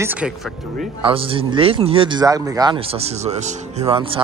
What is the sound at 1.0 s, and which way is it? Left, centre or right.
Speech, centre.